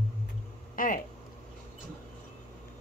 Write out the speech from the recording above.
Alright.